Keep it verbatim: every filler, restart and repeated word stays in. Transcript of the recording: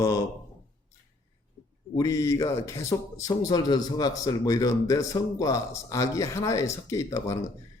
우리가 계속 성선설, 성악설 뭐 이런데 성과 악이 하나에 섞여 있다고 하는 것.